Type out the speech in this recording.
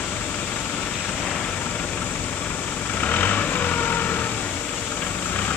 (no speech)